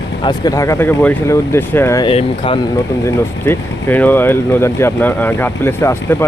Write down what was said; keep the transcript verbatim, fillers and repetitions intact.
আজকে ঢাকা থেকে বরিশালের উদ্দেশ্যে এম খান নতুন যে নৌযানটি, সেই নৌযানটি আপনার ঘাট প্লেসে আসতে পারে।